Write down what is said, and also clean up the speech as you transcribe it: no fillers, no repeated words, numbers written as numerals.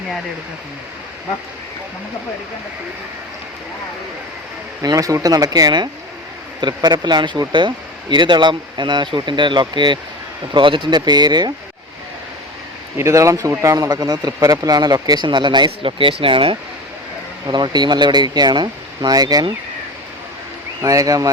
ഞങ്ങളെ ഷൂട്ട് നടക്കുകയാണ്. തൃപ്പരപ്പിലാണ് ഷൂട്ട്. ഇരുതളം എന്ന ഷൂട്ടിന്റെ പ്രോജക്റ്റിന്റെ പേര് ഇരുതളം ഷൂട്ടാണ് നടക്കുന്നത്. തൃപ്പരപ്പിലാണ് ലൊക്കേഷൻ. നല്ല നൈസ് ലൊക്കേഷനാണ്. അപ്പോൾ നമ്മുടെ ടീമെല്ലാം ഇവിടെ ഇരിക്കുകയാണ്. നായകൻ, നായകന്മാർ.